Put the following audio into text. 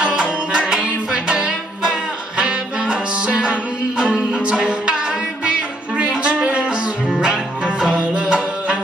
Over if I ever have a cent, I'd be rich as Rockefeller.